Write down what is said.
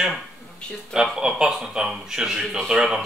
Вообще страшно. Опасно там вообще жить. Вот рядом.